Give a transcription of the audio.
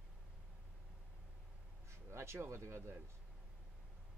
А чё вы догадались?